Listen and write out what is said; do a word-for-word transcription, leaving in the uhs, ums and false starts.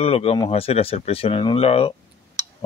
Lo que vamos a hacer es hacer presión en un lado.